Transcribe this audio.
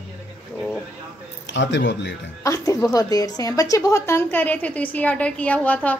तो आते बहुत लेट हैं, आते बहुत देर से हैं। बच्चे बहुत तंग कर रहे थे तो इसलिए ऑर्डर किया हुआ था।